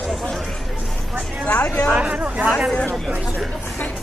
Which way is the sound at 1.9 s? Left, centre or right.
Right.